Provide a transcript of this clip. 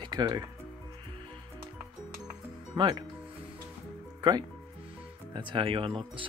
Eco mode. Great. That's how you unlock the